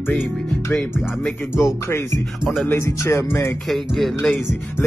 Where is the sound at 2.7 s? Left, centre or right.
Left.